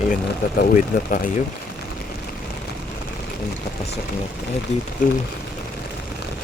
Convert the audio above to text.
Ayun, natatawid na tayo. Ayun, papasok na tayo dito.